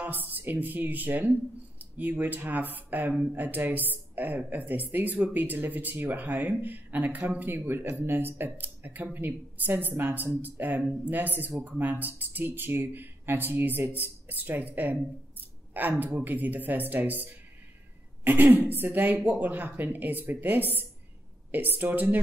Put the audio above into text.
Last infusion, you would have a dose of this. These would be delivered to you at home, and a company sends them out, and nurses will come out to teach you how to use it straight, and will give you the first dose. So what will happen is with this, it's stored in the